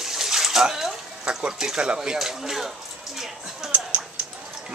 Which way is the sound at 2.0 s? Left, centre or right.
Centre.